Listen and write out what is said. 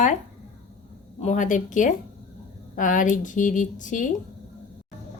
মহাদেবকে। আর এই ঘি দিচ্ছি।